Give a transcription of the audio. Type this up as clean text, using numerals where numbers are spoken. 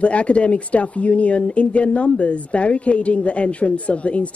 The Academic Staff Union in their numbers barricading the entrance of the institution.